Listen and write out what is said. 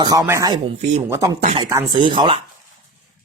เขาไม่ให้ผมฟรีผมก็ต้องจ่ายตังค์ซื้อเขาล่ะ